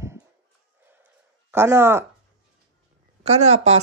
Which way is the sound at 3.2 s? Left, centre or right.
Right.